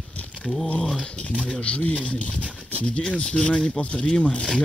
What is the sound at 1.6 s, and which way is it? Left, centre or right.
Speech, left.